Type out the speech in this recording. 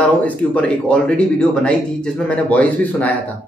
रहा हूँ, इसके ऊपर एक ऑलरेडी वीडियो बनाई थी जिसमें मैंने वॉइस भी सुनाया था।